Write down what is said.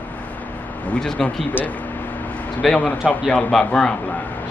And we just gonna keep at it. Today I'm gonna talk to y'all about ground blinds.